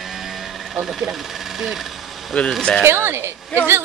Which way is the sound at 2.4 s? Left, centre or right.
Left.